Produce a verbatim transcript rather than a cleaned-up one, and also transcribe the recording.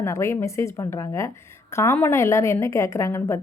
நிறைய மெசேஜ் பண்ணுறாங்க. காமனாக எல்லோரும் என்ன கேட்குறாங்கன்னு.